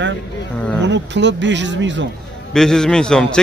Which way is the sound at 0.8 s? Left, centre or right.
Right.